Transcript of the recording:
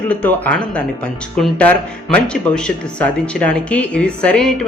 ఆనందాన్ని పంచుకుంటారు. మంచి భవిష్యత్తు సాధించడానికి ఇది సరైనటువంటి.